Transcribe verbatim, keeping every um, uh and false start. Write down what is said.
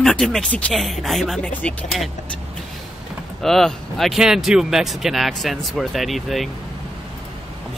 Not a Mexican. I am a Mexican. Uh, I can't do Mexican accents worth anything. I'm